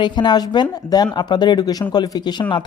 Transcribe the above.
এখানে আসবেন, দেন আপনাদের এডুকেশন কোয়ালিফিকেশন না।